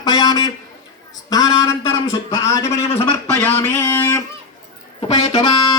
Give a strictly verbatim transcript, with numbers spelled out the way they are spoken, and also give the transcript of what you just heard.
సమర్పయామి. స్నానానంతరం శుద్ధ ఆచమనీయం సమర్పయామి. ఉపైతు.